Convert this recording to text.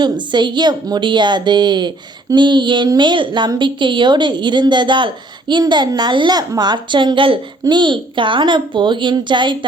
செய்ய முடியாது. நீ என்மேல் நம்பிக்கையோடு இருந்ததால் இந்த நல்ல மாற்றங்கள் நீ காணப்போகின்றாய்.